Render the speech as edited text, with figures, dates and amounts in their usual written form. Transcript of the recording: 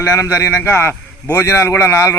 కళ్యాణం జరిగినాక భోజనాలు కూడా 4